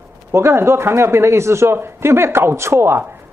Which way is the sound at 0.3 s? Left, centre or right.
Right.